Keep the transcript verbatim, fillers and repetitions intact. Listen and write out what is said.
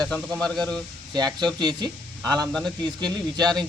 ప్రశాంత్ కుమార్ గారు యాక్సెప్ట్ చేసి వాళ్ళందరినీ తీసుకెళ్ళి విచారించి.